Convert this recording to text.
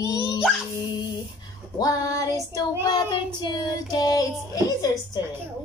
What is the weather today? It's Azer's turn.